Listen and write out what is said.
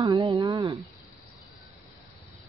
Li na.